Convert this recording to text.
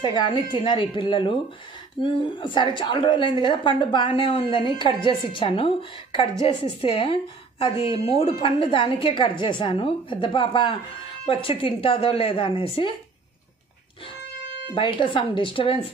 కానీ తినరు ఈ పిల్లలు. సరే చాలా రోజులైంది కదా, పండు బాగానే ఉందని కట్ చేసి ఇచ్చాను. కట్ చేసి ఇస్తే అది 3 పండ్లు దానికే కట్ చేశాను. పెద్ద పాప వచ్చి తింటాదో లేదా అనేసి. బయట సమ్ డిస్టర్బెన్స్.